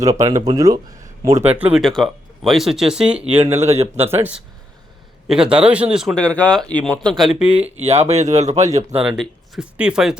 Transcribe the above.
ఇందులో 12 పుంజులు, 3 పెట్టలు. వీటి యొక్క వయసు వచ్చేసి 7 నెలలుగా చెప్తున్నారు ఫ్రెండ్స్. ఇక ధర విషయం తీసుకుంటే కనుక ఈ మొత్తం కలిపి 55,000 రూపాయలు చెప్తున్నారండి. 55.